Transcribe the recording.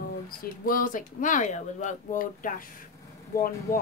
Worlds. You'd worlds like Mario with like world -11.